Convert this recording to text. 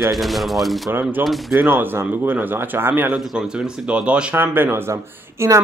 جدیدن دارم حال می‌کنم. اینجا بنازم، بگو بنازم. بچا همین الان تو کامنت بنویسید داداش هم بنازم. اینم.